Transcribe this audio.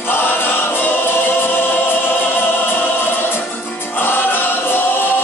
Al amor, al amor.